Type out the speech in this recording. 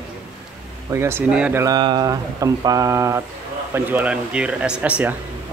Oke guys, ini adalah tempat penjualan gear SS ya.